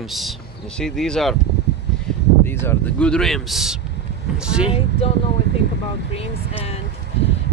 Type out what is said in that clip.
You see, these are the good rims. See? I don't know a thing about rims, and